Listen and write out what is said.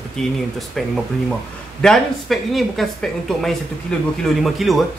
Seperti ini untuk spek 55. Dan spek ini bukan spek untuk main 1 kilo, 2 kilo, 5 kilo.